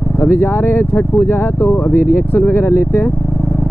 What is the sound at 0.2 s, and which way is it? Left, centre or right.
Speech, left.